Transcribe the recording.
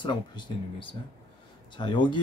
라고 표시되어 있는 게 있어요. 자, 여기.